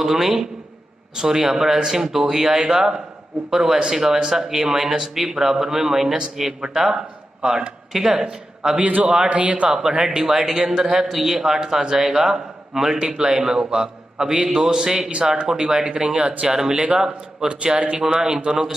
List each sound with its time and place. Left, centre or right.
0.0 s a man's voice: centre
8.7 s a man's voice: right
10.0 s a man's voice: centre
16.4 s a man's voice: centre
17.5 s a man's voice: right